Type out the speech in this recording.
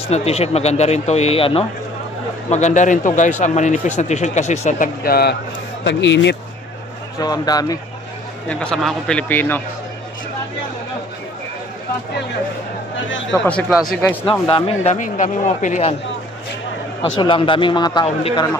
Na t-shirt, maganda rin to ano. Maganda rin to guys, ang maninipis na t-shirt kasi sa tag-init. So ang dami. Yan kasamahan ko Pilipino. Ito kasi klase guys, no, ang dami, ang dami, ang dami mga pilian. Kaso lang, daming mga tao, hindi ka rin.